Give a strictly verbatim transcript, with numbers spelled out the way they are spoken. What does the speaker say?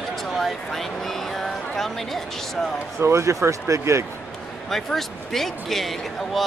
Until I finally uh, found my niche. So. So what was your first big gig? My first big gig was.